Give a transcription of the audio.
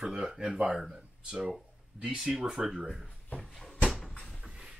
For the environment. So DC refrigerator.